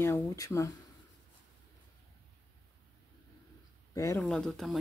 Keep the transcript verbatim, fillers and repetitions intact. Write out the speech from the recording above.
Minha última pérola do tamanho.